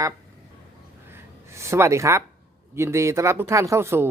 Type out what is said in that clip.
บ สวัสดีครับ ยินดีต้อนรับทุกท่านเข้าสู่